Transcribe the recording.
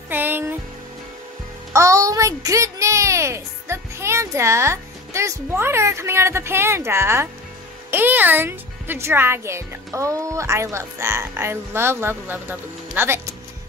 Thing. Oh my goodness! The panda! There's water coming out of the panda. And the dragon. Oh, I love that. I love, love, love, love, love it.